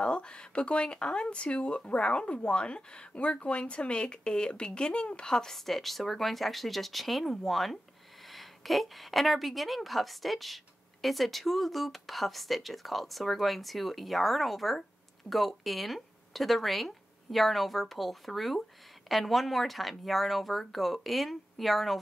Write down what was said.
But going on to round one, we're going to make a beginning puff stitch. So we're going to actually just chain one, okay? And our beginning puff stitch, it's a 2-loop puff stitch it's called. So we're going to yarn over, go in to the ring, yarn over, pull through, and one more time, yarn over, go in, yarn over.